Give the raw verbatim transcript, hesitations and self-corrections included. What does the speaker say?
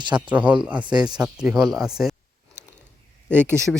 ছাত্র হল আছে, ছাত্রী হল আছে। এই কৃষি।